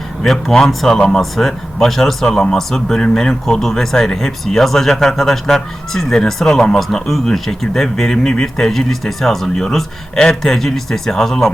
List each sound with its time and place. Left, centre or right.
0.2 s speech: centre